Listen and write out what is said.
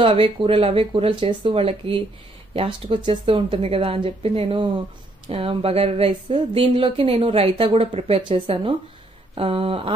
అవే కూరలు అవే కూరలు చేస్తూ వాళ్ళకి యాస్ట్కి వచ్చేస్తూ ఉంటుంది కదా అని చెప్పి నేను బగారా రైస్ దీనిలోకి నేను రైతా కూడా ప్రిపేర్ చేశాను.